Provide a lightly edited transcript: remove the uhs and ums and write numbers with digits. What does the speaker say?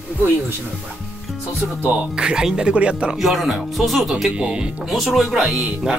これいい美味しいのよ、これ。そうすると、グラインダーでこれやったの？やるのよ。そうすると結構面白いぐらい、